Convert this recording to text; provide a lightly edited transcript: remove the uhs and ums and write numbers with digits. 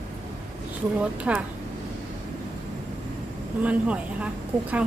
ชูรสค่ะ น้ำมันหอยนะคะคลุกเคล้า